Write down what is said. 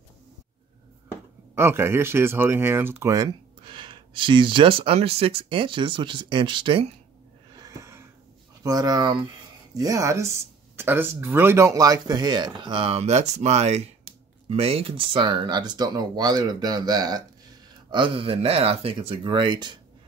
Okay, here she is holding hands with Gwen. She's just under 6 inches, which is interesting. But yeah, I just really don't like the head. That's my main concern. I just don't know why they would have done that. Other than that, I think it's a great